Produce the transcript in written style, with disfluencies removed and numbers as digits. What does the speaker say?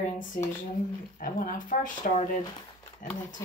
Incision. When I first started, and they took